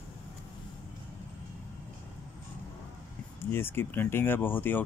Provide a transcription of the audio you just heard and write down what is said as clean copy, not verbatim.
ये इसकी प्रिंटिंग है, बहुत ही।